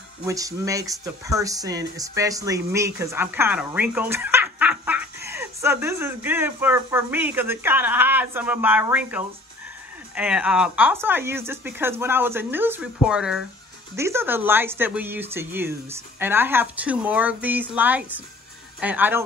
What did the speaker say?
which makes the person, especially me, because I'm kind of wrinkled. So this is good for me because it kind of hides some of my wrinkles. And also I use this because when I was a news reporter, these are the lights that we used to use. And I have two more of these lights, and I don't